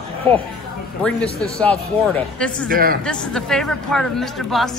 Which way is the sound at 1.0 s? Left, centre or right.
Centre.